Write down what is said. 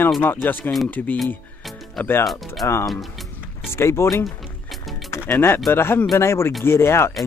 Channel's not just going to be about skateboarding and that, but I haven't been able to get out and